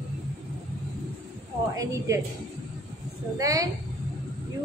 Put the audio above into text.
Or any dirt. So then you